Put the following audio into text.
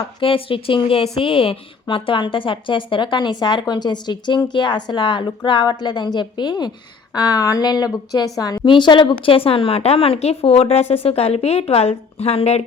అక్కే స్టిచ్చింగ్ చేసి మొత్తం అంతా సెట్ చేస్తారు. కానీ ఈసారి కొంచెం స్టిచ్చింగ్కి అసలు లుక్ రావట్లేదు అని చెప్పి ఆన్లైన్లో బుక్ చేసాను, మీషోలో బుక్ చేసాను అనమాట. మనకి 4 డ్రెస్సెస్ కలిపి 1200.